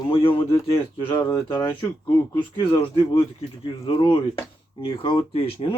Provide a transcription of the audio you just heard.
В моєму дитинстві жарили таранчук, куски завжди були такі здорові і хаотичні. Ну,